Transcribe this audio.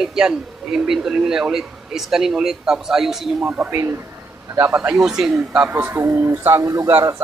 Yan, i-inventory nila ulit, i-scanin ulit, tapos ayusin yung mga papel na dapat ayusin, tapos kung saan lugar.